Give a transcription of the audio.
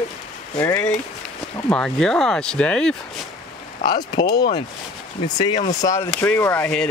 3. Oh my gosh, Dave. I was pulling. You can see on the side of the tree where I hit